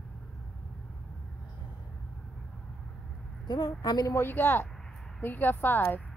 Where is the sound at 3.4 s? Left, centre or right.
Left.